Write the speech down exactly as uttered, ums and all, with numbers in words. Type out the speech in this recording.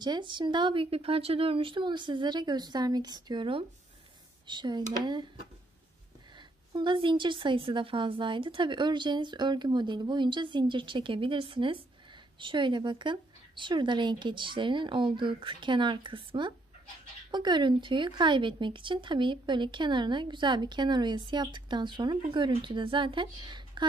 Şimdi daha büyük bir parça örmüştüm. Onu sizlere göstermek istiyorum. Şöyle. Bunda zincir sayısı da fazlaydı. Tabi öreceğiniz örgü modeli boyunca zincir çekebilirsiniz. Şöyle bakın. Şurada renk geçişlerinin olduğu kenar kısmı. Bu görüntüyü kaybetmek için tabii böyle kenarına güzel bir kenar oyası yaptıktan sonra bu görüntü de zaten